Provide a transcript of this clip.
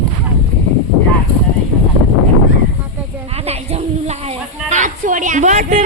आता जंगल आहे. हात सोड्या. बट.